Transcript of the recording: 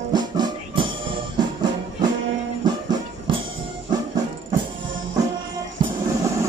(no speech)